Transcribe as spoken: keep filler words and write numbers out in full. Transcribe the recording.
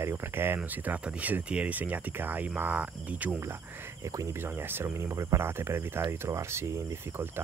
Perché non si tratta di sentieri segnati C A I, ma di giungla, e quindi bisogna essere un minimo preparate per evitare di trovarsi in difficoltà.